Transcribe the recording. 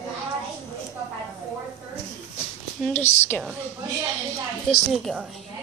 And this guy. This new guy.